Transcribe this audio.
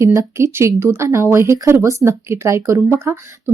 की नक्की चीक दूध आणा व हे खरवस नक्की ट्राय करून बघा.